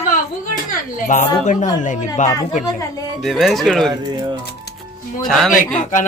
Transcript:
बाबूकडून आणलंय. बाबूकडनं आणलाय मी, बाबूकडनं. देव्यांश कडून छान आहे की.